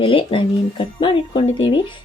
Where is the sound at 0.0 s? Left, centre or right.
Centre.